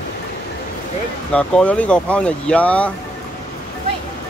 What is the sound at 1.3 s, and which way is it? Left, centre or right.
Speech, centre.